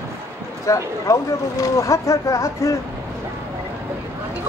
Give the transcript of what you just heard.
자, 가운데 보고 하트 할까요? 하트.